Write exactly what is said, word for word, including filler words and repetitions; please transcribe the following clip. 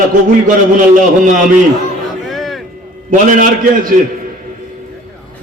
কবুল করে বোন, আল্লাহুম্মা আমিন। বলেন আর কে আছে?